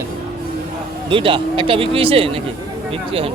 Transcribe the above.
দুইটা, একটা বিক্রি হয়েছে নাকি? বিক্রি হয়।